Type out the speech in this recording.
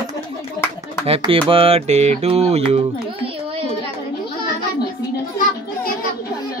Happy birthday to you.